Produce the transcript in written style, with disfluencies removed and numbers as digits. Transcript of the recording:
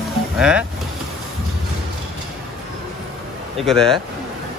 え？いくで。